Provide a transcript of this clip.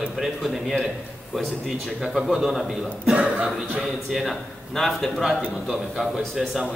Prethodne mjere koje se tiče, kakva god ona bila, za ograničenje cijena nafte, pratimo tome kako je sve samo.